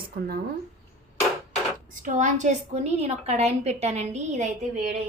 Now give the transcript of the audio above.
చేసుకుందాము. Stove on చేసుకుని నేను ఒక కడాయిని పెట్టానండి. ఇదైతే వేడైంది.